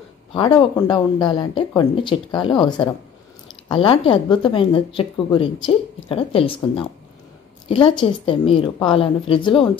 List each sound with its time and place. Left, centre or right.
0.3 s speech: left